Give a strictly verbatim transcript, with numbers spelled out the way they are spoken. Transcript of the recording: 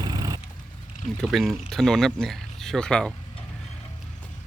นี่ก็เป็นถนนครับเนี่ยชั่วคราว